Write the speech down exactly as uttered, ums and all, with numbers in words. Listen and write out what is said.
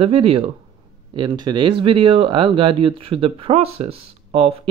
The video. In today's video, I'll guide you through the process of